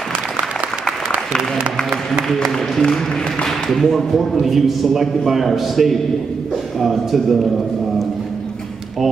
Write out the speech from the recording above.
So we have the highest GPA on our team. But more importantly, he was selected by our state to the